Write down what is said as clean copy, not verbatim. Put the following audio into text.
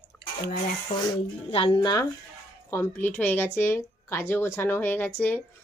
এবার এখন এই রান্না কমপ্লিট হয়ে গেছে, কাজও গোছানো হয়ে গেছে।